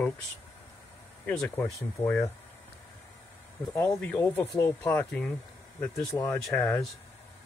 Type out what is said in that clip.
Folks, here's a question for you. With all the overflow parking that this lodge has,